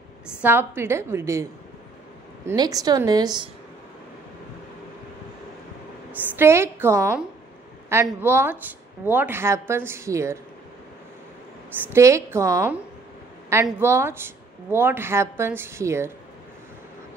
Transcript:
சாப்பிட விடு. Next one is stay calm and watch what happens here. Stay calm and watch what happens here.